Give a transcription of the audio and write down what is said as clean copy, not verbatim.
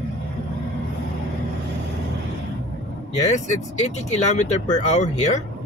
Yes, it's 80 km per hour here.